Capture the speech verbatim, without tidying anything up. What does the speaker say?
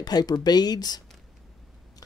Paper beads.